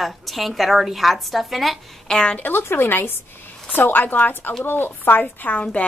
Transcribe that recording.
tank that already had stuff in it, and it looked really nice. So I got a little 5-pound bag.